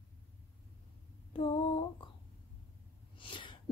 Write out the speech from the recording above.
Dog.